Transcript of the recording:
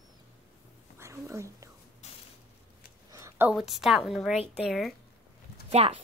I don't really know. Oh, it's that one right there. That.